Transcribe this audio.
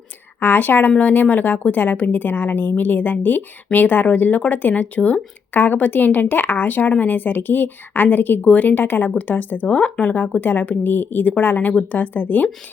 ఆషాఢంలోనే ములగాకు తెలగపిండి తినాలని ఏమీ లేదండి, మిగతా రోజుల్లో కూడా తినచ్చు. కాకపోతే ఏంటంటే ఆషాఢం అనేసరికి అందరికీ గోరింటాకు ఎలా గుర్తొస్తుందో ములగాకు తెలగపిండి ఇది కూడా అలానే గుర్తొస్తుంది.